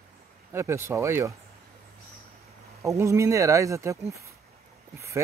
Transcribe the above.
É, pessoal, aí, ó. Alguns minerais até com ferro.